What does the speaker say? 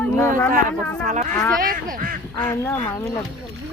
না, না, না, না, না, মামি লাগে।